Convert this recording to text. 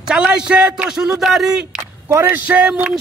চালাই সে তসুলদারি, করে সে।